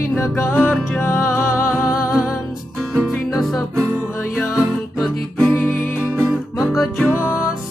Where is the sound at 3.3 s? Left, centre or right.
Centre.